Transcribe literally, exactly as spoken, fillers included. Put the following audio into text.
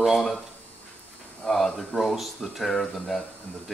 On it, uh, the gross, the tare, the net, and the